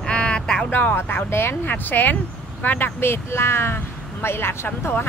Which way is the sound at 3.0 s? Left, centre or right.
Left.